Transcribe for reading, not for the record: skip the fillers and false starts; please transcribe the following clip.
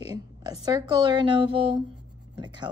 A circle or an oval, and a color.